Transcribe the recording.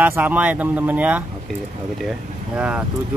Sama ya teman-teman ya. Oke, gitu ya. Ya, 7.